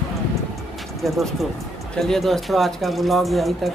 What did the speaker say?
ठीक है दोस्तों, चलिए दोस्तों आज का ब्लॉग यहीं तक।